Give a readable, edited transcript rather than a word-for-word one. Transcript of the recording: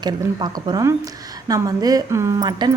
வைக்கிறதுன்னு பார்க்க போகிறோம். நம்ம வந்து மட்டன்.